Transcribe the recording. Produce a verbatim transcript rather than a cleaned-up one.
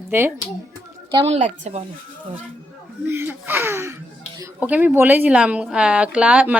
দে, কেমন লাগছে বলো তোর? ওকে আমি বলেছিলাম ক্লাস।